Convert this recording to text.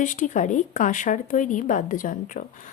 সৃষ্টিকারী কাঁসার তৈরি বাদ্যযন্ত্র।